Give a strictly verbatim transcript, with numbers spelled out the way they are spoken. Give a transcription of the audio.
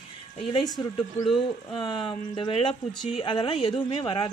இலை சுருட்டு புழு, இந்த வெள்ளைப்பூச்சி அதெல்லாம் எதுவுமே வராது.